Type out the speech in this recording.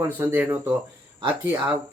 પણ સંદેહ નહોતો. આથી આ